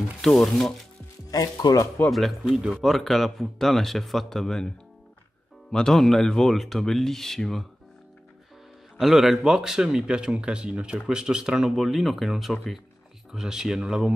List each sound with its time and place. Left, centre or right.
0.2 s speech: centre
1.3 s speech: left
2.0 s speech: centre
5.7 s speech: centre
9.0 s speech: centre